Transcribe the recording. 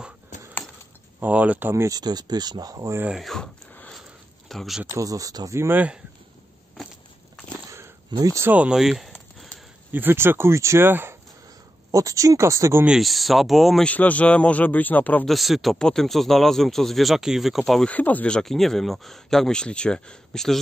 O, ale ta miedź to jest pyszna. Ojeju. Także to zostawimy. No i co? No i wyczekujcie odcinka z tego miejsca, bo myślę, że może być naprawdę syto. Po tym, co znalazłem, co zwierzaki wykopały. Chyba zwierzaki, nie wiem, no. Jak myślicie? Myślę, że